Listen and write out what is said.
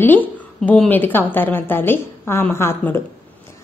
భూమి మీదకి అవతారం ఎత్తాలి ఆ మహాత్ముడు.